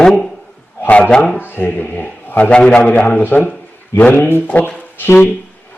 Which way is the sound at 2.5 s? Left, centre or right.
Centre.